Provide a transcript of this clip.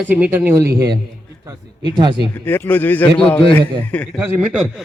મીટરની ઓલી છે, 88. એટલું જ વિઝન. એટલું જ જોઈ શકે. 88 મીટર.